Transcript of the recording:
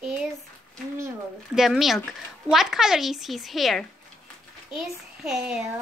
Is milk. The milk. What color is his hair? His hair.